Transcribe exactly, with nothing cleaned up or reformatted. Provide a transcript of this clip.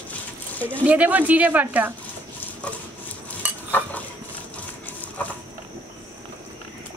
দিয়ে দেবো জিরে বাটা।